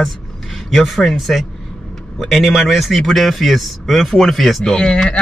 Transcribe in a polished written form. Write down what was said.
Your friend say, any man will sleep with their face, with their phone face down. Yeah.